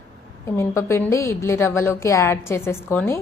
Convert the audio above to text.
ఈ మినపపిండి ఇడ్లీ రవ్వలోకి యాడ్ చేసేసుకొని.